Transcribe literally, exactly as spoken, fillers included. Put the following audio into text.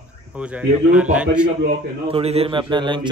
हो जाएगा ये जो पापा जी का ब्लॉक है ना, थोड़ी देर में अपना लंच।